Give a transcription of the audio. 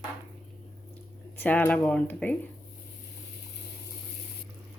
చాలా బాగుంటుంది.